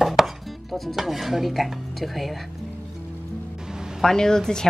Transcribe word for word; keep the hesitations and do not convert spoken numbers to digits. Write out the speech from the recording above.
剁成这种颗粒感就可以了。滑牛肉之前。